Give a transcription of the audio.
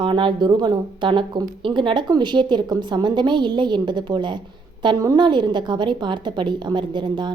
ஆனால் துருவனோ தனக்கும் இங்கு நடக்கும் விஷயத்திற்கும் சம்பந்தமே இல்லை என்பது போல தன் முன்னால் இருந்த கவரை பார்த்தபடி அமர்ந்திருந்தான்.